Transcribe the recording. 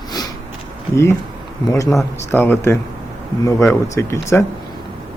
І можна ставити нове оце кільце.